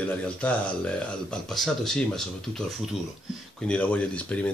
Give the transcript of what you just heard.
Della realtà al passato sì, ma soprattutto al futuro, quindi la voglia di sperimentare.